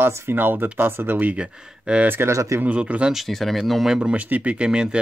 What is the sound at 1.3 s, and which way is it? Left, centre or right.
Speech, right.